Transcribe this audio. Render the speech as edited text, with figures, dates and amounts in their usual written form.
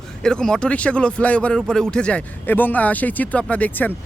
এরকম অটোরিকশাগুলো ফ্লাইওভারের উপরে উঠে যায় এবং সেই চিত্র আপনারা দেখছেন।